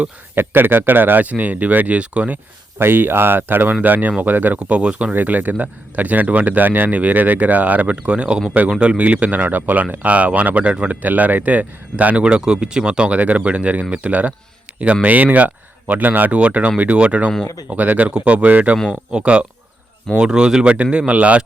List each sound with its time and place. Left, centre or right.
0.3 s speech: right
2.7 s speech: right
4.6 s speech: right
5.1 s speech: right
11.0 s speech: right
14.7 s a sound: right
15.0 s speech: right
16.4 s speech: right
21.1 s speech: right